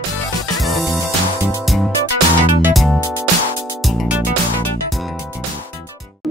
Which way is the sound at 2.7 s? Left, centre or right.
Centre.